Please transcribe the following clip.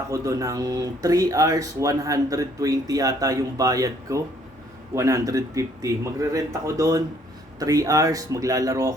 Ako doon ng 3 hours, 120 yata yung bayad ko. 150. Magre-rent ako doon. 3 hours, maglalaro.